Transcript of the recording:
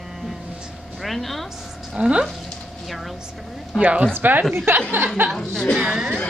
And Brunost. Jarlsberg. Jarlsberg.